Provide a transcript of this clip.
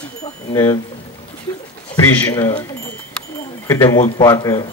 Ne sprijină cât de mult poate.